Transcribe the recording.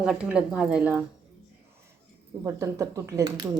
ठेवल्यात भाजायला. बटन तर तुटले दोन्ही.